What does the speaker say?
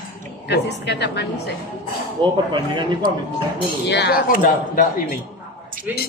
Kasih kecap manis ya. Oh, perbandingan itu ambil. Iya. Kok ndak ini?